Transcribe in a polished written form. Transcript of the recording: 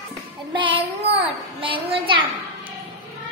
Mango, mango jam.